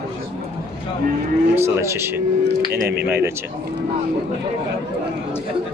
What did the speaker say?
Мисалачаши. Энеми майдача.